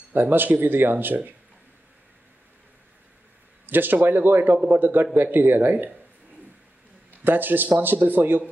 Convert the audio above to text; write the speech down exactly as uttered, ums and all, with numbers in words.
I must give you the answer. Just a while ago, I talked about the gut bacteria, right? That's responsible for your